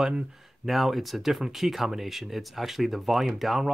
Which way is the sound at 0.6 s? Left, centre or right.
Centre.